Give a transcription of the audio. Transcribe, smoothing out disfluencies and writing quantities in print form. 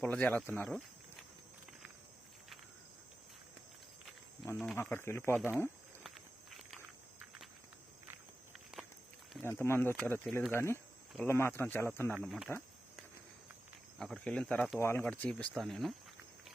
పుల్ల జల్లుతున్నారు. మనం అక్కడికి వెళ్ళిపోదాము. ఎంతమంది వచ్చారో తెలియదు కానీ పుల్ల మాత్రం చల్లుతున్నారు అనమాట. అక్కడికి వెళ్ళిన తర్వాత వాళ్ళని కూడా చూపిస్తాను నేను.